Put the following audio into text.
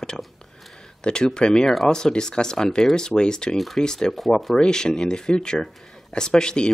The two premiers also discussed on various ways to increase their cooperation in the future, especially in